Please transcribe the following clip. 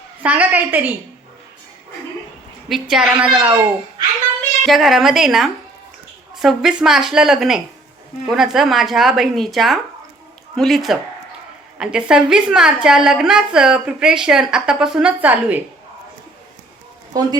सांगा काहीतरी. बिचारा माझा भाऊ. माझ्या घरामध्ये ना 26 मार्चला लग्न आहे. कोणाचं? माझ्या बहिणीच्या मुलीचं. आणि ते 26 मार्चच्या लग्नाचं प्रिपरेशन आतापासूनच चालू आहे. कोणती?